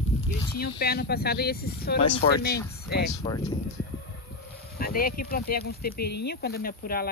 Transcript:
Ele tinha um pé no passado e esses foram mais forte, sementes. É. Mais forte ainda. Daí aqui plantei alguns temperinhos, quando eu me apurar lá.